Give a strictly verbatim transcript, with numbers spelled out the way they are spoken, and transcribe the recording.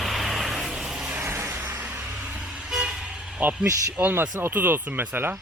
altmış olmasın, otuz olsun mesela.